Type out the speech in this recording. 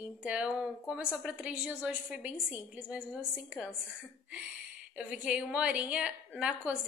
Então, como é só pra 3 dias hoje foi bem simples, mas mesmo assim cansa. Eu fiquei uma horinha na cozinha.